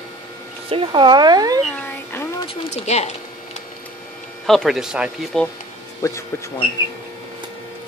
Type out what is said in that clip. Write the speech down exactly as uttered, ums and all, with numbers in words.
Say hi. Hi. I don't know which one to get. Help her decide, people. Which which one?